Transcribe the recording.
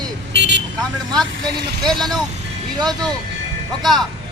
comrade marks Lenin పేర్లను ఈరోజు ఒక